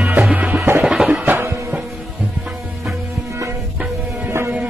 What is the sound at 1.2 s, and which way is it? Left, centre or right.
Music, right.